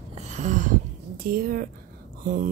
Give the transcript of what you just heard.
Dear.